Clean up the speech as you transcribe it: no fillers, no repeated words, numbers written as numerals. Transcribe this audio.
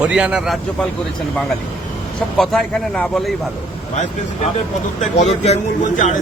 হরিয়ানার রাজ্যপাল করেছেন বাঙালি। সব কথা এখানে না বলেই ভালো। ভাইস প্রেসিডেন্টের পদত্যাগ। তৃণমূল বলছে।